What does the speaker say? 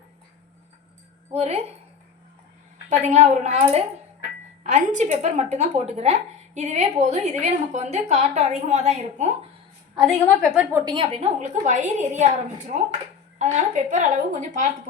ஒரு பார்த்திங்களா ஒரு 4-5 பெப்பர் மட்டும்தான் போட்டுக்கிறேன். இதுவே போதும். இதுவே நமக்கு வந்து காட்டம் அதிகமாக தான் இருக்கும். அதிகமாக பெப்பர் போட்டிங்க அப்படின்னா உங்களுக்கு வயிறு எரிய ஆரம்பிச்சிரும். அதனால் பெப்பர் அளவு கொஞ்சம் பார்த்து.